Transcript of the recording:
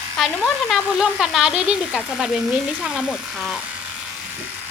อนุโมทนาบุญร่วมกันนะดื้อดิ้นดุกัดสะบัดเวงวินวิช่างละหมดค่ะ